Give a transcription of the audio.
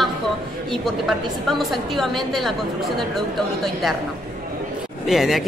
Y porque participamos activamente en la construcción del Producto Bruto Interno. Bien, aquí.